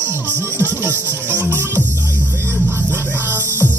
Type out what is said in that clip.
DJ Christian Live Remix.